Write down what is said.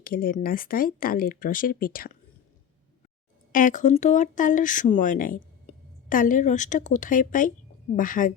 বিকেলের নাস্তায় তালের রসের পিঠা। এখন তো আর তালের সময় নাই, তালের রসটা কোথায় পাই?